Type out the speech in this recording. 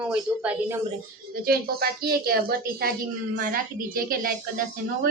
હોય તો ઉપાધિ નમરે. તો જોઈને પપ્પા કહે કે બત્તી ચાર્જિંગમાં રાખી દીજે કે લાઇટ કદાચ ન હોય.